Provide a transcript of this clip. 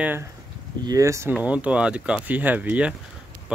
ये स्नो तो आज काफ़ी हैवी है।